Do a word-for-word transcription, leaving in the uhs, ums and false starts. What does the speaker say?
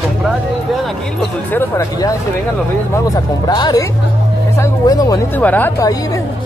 Comprar, eh. Vean aquí los dulceros para que ya se vengan los Reyes Magos a comprar, ¿eh? Es algo bueno, bonito y barato ahí, ¿eh?